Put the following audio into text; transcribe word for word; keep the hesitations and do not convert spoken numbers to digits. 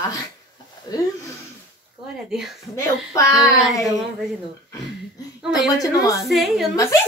Glória a Deus. Meu pai! Então vamos ver de novo. Não, Então, eu não sei, eu não sei.